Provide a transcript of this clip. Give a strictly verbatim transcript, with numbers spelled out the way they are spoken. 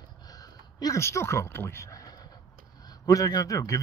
You can still call the police. What are they gonna do? Give